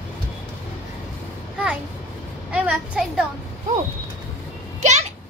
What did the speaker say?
Hi, I'm upside down. Oh, can.